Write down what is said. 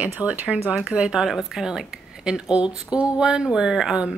Until it turns on, because I thought it was kind of like an old school one where